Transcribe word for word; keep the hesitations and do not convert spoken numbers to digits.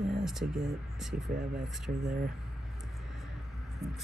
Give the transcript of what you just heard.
Just to get, see if we have extra there.